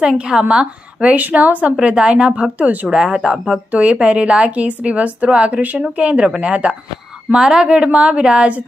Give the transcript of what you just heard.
સંખ્યામાં વૈષ્ણવ સંપ્રદાયના ભક્તો જોડાયા હતા. ભક્તોએ પહેરેલા કેસરી વસ્ત્રો આકર્ષણનું કેન્દ્ર બન્યા હતા. મારાગઢમાં બિરાજ.